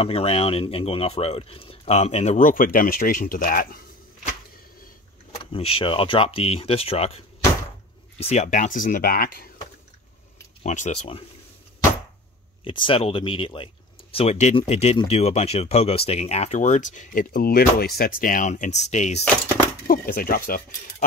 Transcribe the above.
Jumping around and going off-road. And the real quick demonstration to that, let me show. I'll drop this truck. You see how it bounces in the back? Watch this one. It settled immediately. So it didn't do a bunch of pogo sticking afterwards. It literally sets down and stays as I drop stuff.